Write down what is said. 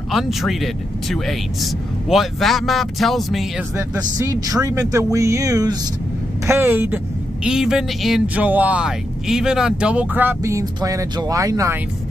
Untreated 2/8. What that map tells me is that the seed treatment that we used paid even in July, even on double crop beans planted July 9th.